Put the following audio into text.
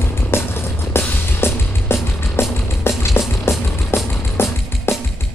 (no speech)